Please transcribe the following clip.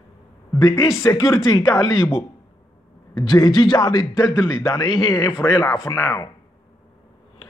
The insecurity nke ala Igbo ji ejije adị deadly than ihe ịfụrụ ịla afụ now.